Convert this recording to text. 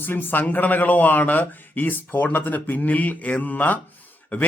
മുസ്ലിം സംഘടനകളോ ആണ് ഈ സ്ഫോടനത്തിന് പിന്നിൽ എന്ന.